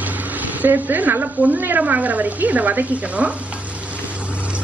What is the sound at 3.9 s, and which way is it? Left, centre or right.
Boat, right.